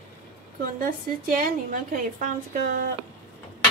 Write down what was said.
滚的时间，你们可以放这个。